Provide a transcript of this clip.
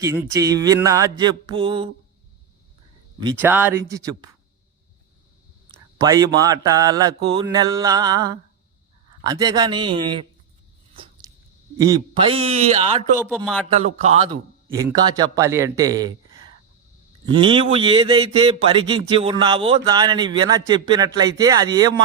కించి వినా చెప్పు, విచారించి చెప్పు. పై మాటలకు నెల్లా. అంతేగాని ఈ పై ఆటోప మాటలు కాదు. ఇంకా చెప్పాలి అంటే నీవు ఏదైతే పరికించి ఉన్నావో దానిని విన చెప్పినట్లయితే అది ఏం